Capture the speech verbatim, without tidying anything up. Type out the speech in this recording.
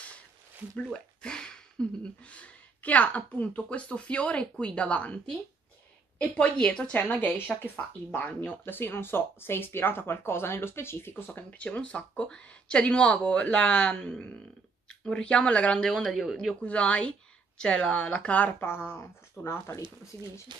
Bluette, che ha appunto questo fiore qui davanti e poi dietro c'è una geisha che fa il bagno. Adesso io non so se è ispirata a qualcosa nello specifico, so che mi piaceva un sacco. C'è di nuovo la, un richiamo alla grande onda di, di Hokusai, c'è la, la carpa fortunata lì, come si dice.